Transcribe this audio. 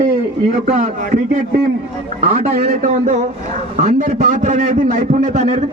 ఈ యొక్క cricket team ఆట ఏదైతే ఉందో అందరి పాత్ర అనేది, నైపుణ్యత అనేది.